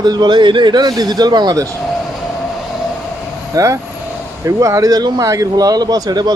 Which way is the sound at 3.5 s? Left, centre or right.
Right.